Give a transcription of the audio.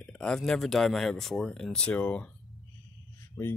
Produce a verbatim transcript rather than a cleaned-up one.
I've never dyed my hair before until we.